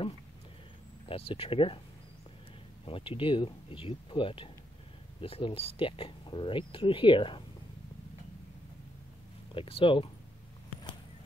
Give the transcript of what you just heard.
That's the trigger. And what you do is you put this little stick right through here, like so.